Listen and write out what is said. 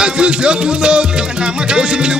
Francis Egwu n'obi osimiri.